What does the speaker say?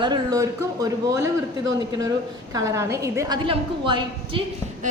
കളറുള്ളവർക്കും ഒരുപോലെ വൃത്തി തോന്നിക്കുന്ന ഒരു കളറാണ് ഇത്. അതിൽ നമുക്ക് വൈറ്റ്